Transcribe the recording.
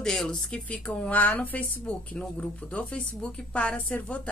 Modelos que ficam lá no Facebook, no grupo do Facebook para ser votado.